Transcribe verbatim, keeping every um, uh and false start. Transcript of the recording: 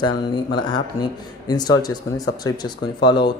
ఛానల్ని, మన యాప్ని ఇన్స్టాల్ చేసుకొని, సబ్స్క్రైబ్ చేసుకొని ఫాలో.